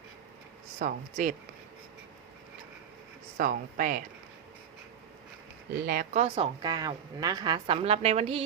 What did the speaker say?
27 28 แล้วก็ 29 นะคะสำหรับในวันที่